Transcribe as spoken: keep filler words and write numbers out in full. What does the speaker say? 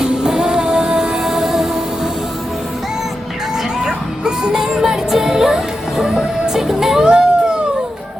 혹시 내 말이 들려? 지금 내 말이 들려?